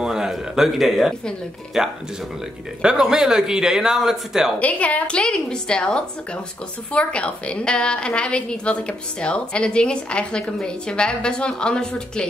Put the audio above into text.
Leuk idee, hè? Ik vind het een leuk idee. Ja, het is ook een leuk idee. We hebben nog meer leuke ideeën, namelijk vertel. Ik heb kleding besteld. Kelvin's kosten voor Kelvin. En hij weet niet wat ik heb besteld. En het ding is eigenlijk een beetje, wij hebben best wel een ander soort kleding.